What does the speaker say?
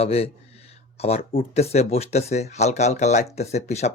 আবার উঠতেছে, বসতেছে, হালকা হালকা লাগতেছে, পেশাব।